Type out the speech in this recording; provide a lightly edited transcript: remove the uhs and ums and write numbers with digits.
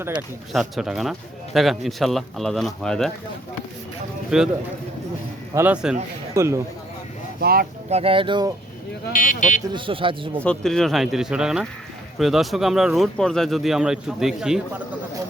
টাকা। 700 টাকা না? দেখেন ইনশাল্লাহ আল্লাহ যেন হয়ে দেয়। প্রিয় ভালো আছেন? বললো পাট টাকা এটা 3600 3700। 3600 3700 টাকা না? প্রিয় দর্শক, আমরা রোড পর্যায়ে যদি আমরা একটু দেখি।